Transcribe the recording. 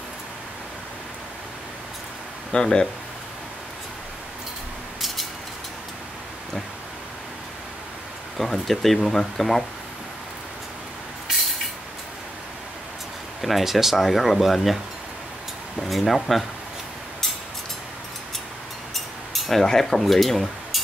Rất là đẹp. Đây. Có hình trái tim luôn ha, cái móc. Cái này sẽ xài rất là bền nha, bằng inox ha. Này là thép không gỉ nha mọi người.